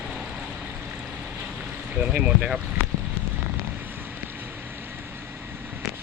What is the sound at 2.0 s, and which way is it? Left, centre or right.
Speech, centre.